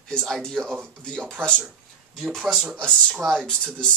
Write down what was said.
His idea of the oppressor. The oppressor ascribes to this